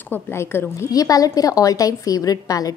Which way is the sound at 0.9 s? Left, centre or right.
Left.